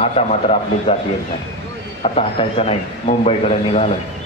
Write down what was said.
आता मात्र आपली जात येत नाही, आता हटायचं नाही, मुंबईकडे निघालं.